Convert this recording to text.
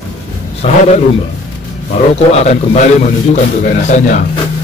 Sahabat Rumba, Maroko akan kembali menunjukkan keganasannya.